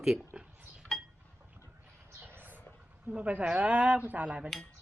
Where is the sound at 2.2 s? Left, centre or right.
Right.